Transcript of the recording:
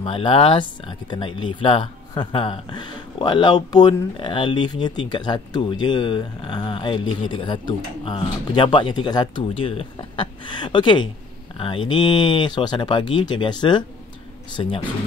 Malas, kita naik lift lah. Walaupun liftnya tingkat 1 je. Liftnya tingkat 1. Pejabatnya tingkat 1 je. Okey. Ini suasana pagi macam biasa. Senyap sunyi.